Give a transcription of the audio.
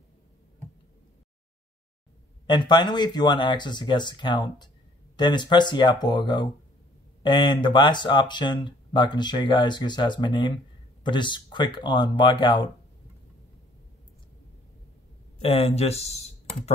And finally, if you want to access the guest account, then it's press the Apple logo. And the last option, I'm not going to show you guys because it has my name, but just click on log out and just confirm.